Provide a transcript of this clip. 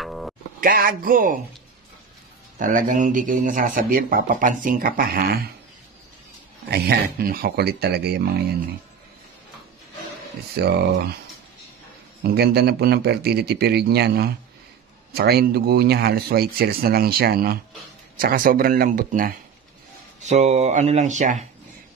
Gago! Talagang hindi kayo nasasabihan, papapansin ka pa, ha? Ayan, nakukulit talaga yung mga yan eh. So, ang ganda na po ng fertility period niya, no? Saka yung dugo niya, halos white cells na lang siya, no? Saka sobrang lambot na. So, ano lang siya?